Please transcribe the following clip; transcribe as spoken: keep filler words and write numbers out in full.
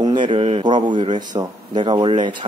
동네를 돌아보기로 했어. 내가 원래